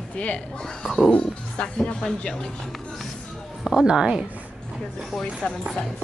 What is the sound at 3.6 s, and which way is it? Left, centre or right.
Speech, centre.